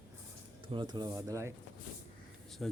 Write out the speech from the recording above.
થોડા થોડા વાદળા.